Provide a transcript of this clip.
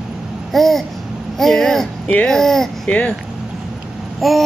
Yeah.